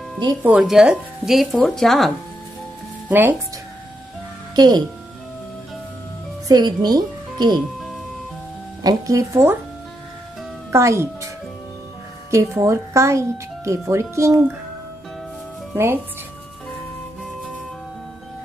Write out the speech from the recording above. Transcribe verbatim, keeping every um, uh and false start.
D for jug, J for jag. Next, K. Say with me, K. And K for kite. K for kite, K for king. Next.